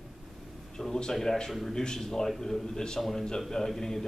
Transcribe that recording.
So it looks like it actually reduces the likelihood that someone ends up getting a